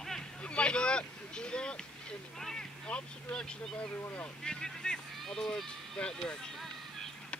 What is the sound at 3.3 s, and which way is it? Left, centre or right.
Speech, centre.